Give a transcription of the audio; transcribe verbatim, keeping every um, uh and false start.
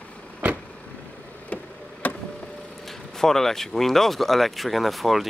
Four electric windows, got electric and a folding.